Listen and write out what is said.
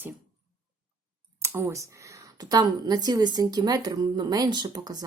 Ось. То там на цілий сантиметр менше показало.